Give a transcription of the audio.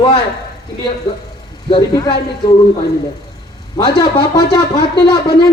आहे की मी गरिबी काय मी जवळून पाहिलेली आहे. माझ्या बापाच्या फाटलेल्या बन्यान.